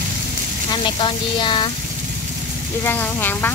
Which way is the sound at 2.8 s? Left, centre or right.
Centre.